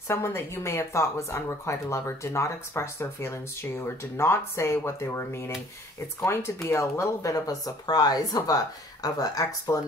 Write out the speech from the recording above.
Someone that you may have thought was unrequited love or did not express their feelings to you or did not say what they were meaning. It's going to be a little bit of a surprise of a explanation.